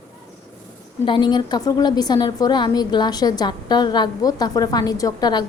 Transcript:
ডাইনিংয়ের কাপড়গুলো বিছানোর পরে আমি গ্লাসের জারটা রাখবো, তারপরে পানির জগটা রাখবো।